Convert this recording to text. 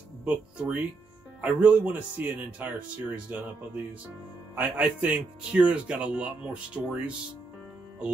Book 3. I really want to see an entire series done up of these. I think Kira's got a lot more stories, a